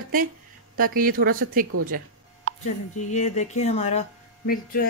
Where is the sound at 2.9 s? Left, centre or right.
Left.